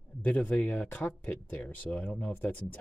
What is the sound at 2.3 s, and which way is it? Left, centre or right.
Speech, left.